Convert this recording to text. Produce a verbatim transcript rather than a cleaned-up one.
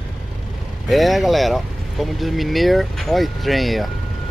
É, galera, ó, como diz o mineiro, olha o trem aí, ó.